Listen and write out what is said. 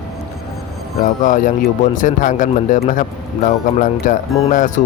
เราก็ยังอยู่บนเส้นทางกันเหมือนเดิมนะครับ เรากำลังจะมุ่งหน้าสู่